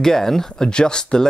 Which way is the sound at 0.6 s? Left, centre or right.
Left.